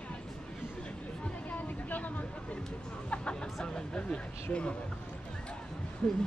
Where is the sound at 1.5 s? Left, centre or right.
Left.